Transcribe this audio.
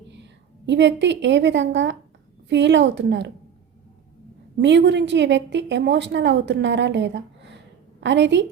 ఈ వ్యక్తి ఏ విధంగా ఫీల్ అవుతున్నారు, మీ గురించి ఈ వ్యక్తి ఎమోషనల్ అవుతున్నారా లేదా అనేది.